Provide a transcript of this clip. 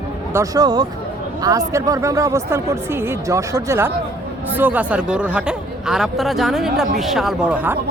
দর্শক, আজকের পর্বে আমরা অবস্থান করছি যশোর জেলার চৌগাছার গরুর হাটে। আর আপনারা জানেন এটা বিশাল বড় হাট।